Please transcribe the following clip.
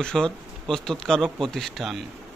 ঔষধ প্রস্তুতকারক প্রতিষ্ঠান।